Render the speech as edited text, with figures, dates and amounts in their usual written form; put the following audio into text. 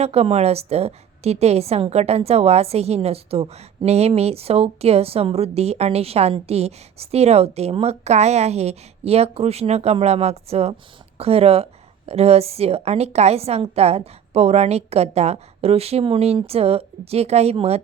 कमळ असतं तिथे संकटांचा वासही नसतो. नेहमी सौख्य, समृद्धी आणि शांती स्थिरावते. मग काय आहे या कृष्ण कमळामागचं खरं रहस्य आणि काय सांगतात पौराणिक कथा, ऋषीमुनींचं जे काही मत?